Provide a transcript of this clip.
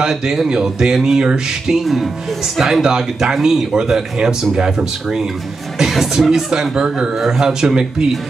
Daniel, Danny or Sting, Steindog, Danny, or that handsome guy from Scream. To me, Steinberger or Honcho McPete.